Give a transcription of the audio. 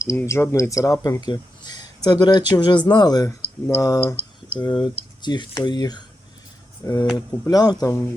Жодної царапинки. Це, до речі, вже знали на ті, хто їх купляв там.